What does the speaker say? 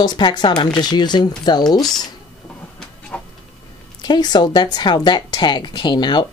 Those packs out, I'm just using those. Okay, so that's how that tag came out.